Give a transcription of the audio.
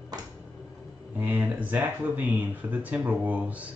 And Zach LaVine for the Timberwolves.